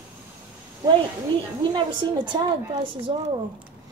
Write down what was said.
Wait, we never seen the tag by Cesaro.